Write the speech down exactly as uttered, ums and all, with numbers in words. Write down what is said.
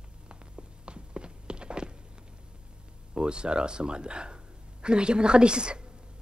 U sarosimada. Nimaga bunaqa deysiz?